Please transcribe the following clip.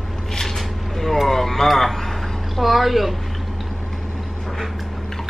Oh, man. How are you?